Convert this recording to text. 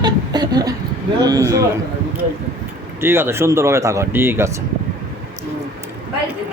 ঠিক আছে, সুন্দরভাবে থাকো, ঠিক আছে। বাড়িতে।